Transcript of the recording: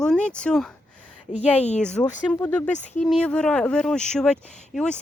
Полуницю я її зовсім буду без хімії вирощувати. І ось.